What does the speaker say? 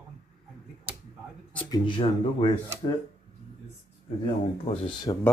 Spingendo queste, vediamo un po' se si abbassa.